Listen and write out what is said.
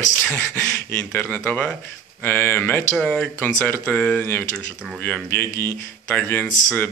I internetowe. Mecze, koncerty, nie wiem, czy już o tym mówiłem, biegi, tak więc.